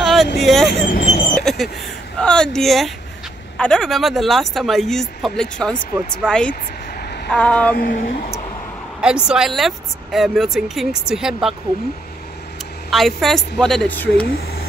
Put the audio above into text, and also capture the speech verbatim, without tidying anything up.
Oh dear. Oh dear. I don't remember the last time I used public transport, right? Um, and so I left uh, Milton Keynes to head back home. I first boarded a train.